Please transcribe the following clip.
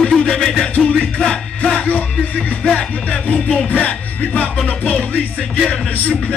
Do they make that toolie clap, clap. York music is back with that boom boom back. We pop on the police and get them to shoot back.